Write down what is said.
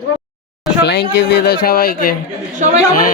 Flying kiss দিয়ে দাও সবাইকে। সবাই।